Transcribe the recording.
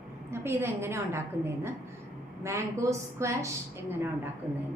അപ്പോൾ ഇതെങ്ങനെ ഉണ്ടാക്കുന്നതെന്ന്, മാംഗോ സ്ക്വാഷ് എങ്ങനെ ഉണ്ടാക്കുന്നതെന്ന്.